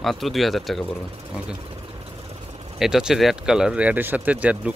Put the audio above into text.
মাত্র 2000 টাকা পড়বে। ওকে, এটা হচ্ছে রেড কালার, রেডের সাথে জেড ব্লু।